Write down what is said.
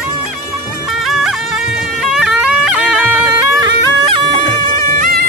(no speech)